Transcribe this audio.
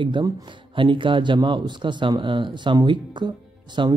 एकदम हनी का जमा उसका सामूहिक।